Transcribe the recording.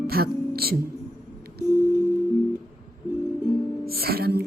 박춘. 사람.